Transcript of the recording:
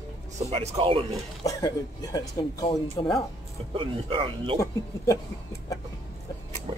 Somebody's calling me. Yeah, it's gonna be calling you coming out. Nope.